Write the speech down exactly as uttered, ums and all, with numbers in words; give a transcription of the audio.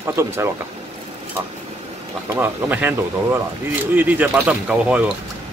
乜都唔使落㗎。啊，嗱咁啊，咁咪 handle 到啦。嗱，呢啲呢呢隻擘得唔夠開喎。